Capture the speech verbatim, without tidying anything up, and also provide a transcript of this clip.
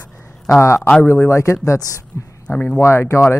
Uh, I really like it. That's, I mean, why I got it.